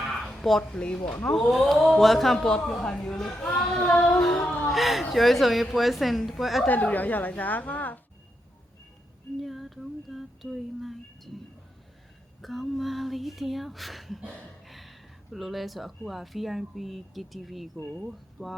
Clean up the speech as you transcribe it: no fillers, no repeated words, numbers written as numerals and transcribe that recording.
Board လေးပေါ့နော် welcome board လို့ဟာမျိုးလေးပြောဆိုရင်ပွဲစင်ပွဲအပ်တဲ့လူတွေရောက်လာတာကညတော့ကတွေ့လိုက်တယ်ကောင်းမလေးတယောက်ဘယ်လိုလဲဆိုတော့အခုက VIP KTV ကိုသွား။